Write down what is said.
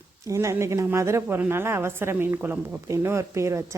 ஏன்னா இன்றைக்கி நான் மதுரை போகிறனால அவசர மீன் குழம்பு அப்படின்னு ஒரு பேர் வச்சேன்.